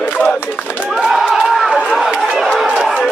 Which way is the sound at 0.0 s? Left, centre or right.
Left.